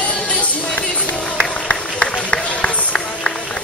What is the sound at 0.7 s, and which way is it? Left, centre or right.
Run, left.